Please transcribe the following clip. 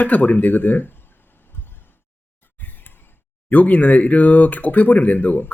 핥아버리면 되거든. 여기 있는 애 이렇게 곱해버리면 된다고.